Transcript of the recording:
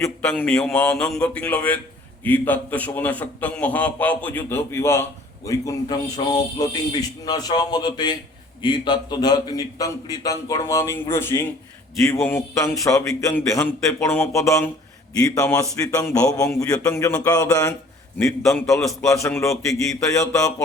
যুক্তাং নিয়মানং গতিং লভেত। গীতাত্মশোভনাসক্তং মহাপাপযুত পিবা বৈকুণ্ঠং সমপ্লতিং বিষ্ণুনা সমদতে। গীতাত্মধাতি নিত্যং কৃতাং কর্মাণিং ব্রসিং জীবমুক্তাং সবিজ্ঞাং দেহান্তে পরমপদং। গীতামাশ্রিতং ভবং ভুজতং জনকাদাং নিদ্দং তলস্ক্লাসং লোকে গীতয়তা।